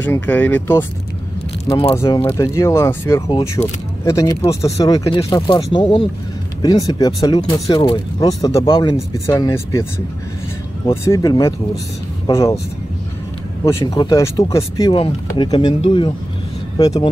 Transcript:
Свеженькая или тост. Намазываем это дело, сверху лучок. Это не просто сырой, конечно, фарш, но он, в принципе, абсолютно сырой. Просто добавлены специальные специи. Вот Цвибель Метвурст, пожалуйста. Очень крутая штука с пивом, рекомендую. Поэтому